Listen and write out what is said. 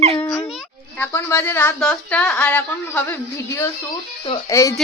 এখন বাজে রাত 10টা আর এখন হবে ভিডিও শুট। তো এই যে।